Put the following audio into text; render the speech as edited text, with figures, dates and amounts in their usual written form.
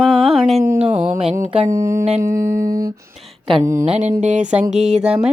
മാണെന്നുമെൻ Kannan. കണ്ണനെന്റെ സംഗീതമ.